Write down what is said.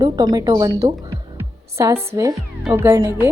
Tomato ಒಂದು, ಸಾಸಿವೆ ಒಗ್ಗರಣೆಗೆ.